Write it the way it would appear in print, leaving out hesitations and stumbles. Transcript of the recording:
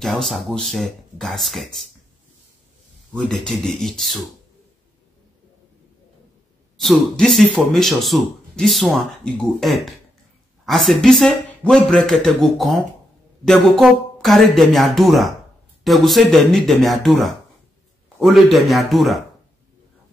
Jaosa go sell gasket wey dem take dey eat so. So this information, so this one e go help. As e be say wey Brekete go come, dem go come carry Demi Adura. Dem go say dem need Demi Adura. Only Demi Adura.